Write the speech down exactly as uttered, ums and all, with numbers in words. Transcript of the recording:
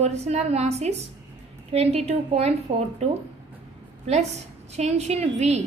Original mass is twenty-two point four two plus change in V.